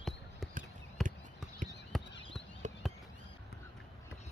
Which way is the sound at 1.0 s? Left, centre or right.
Centre.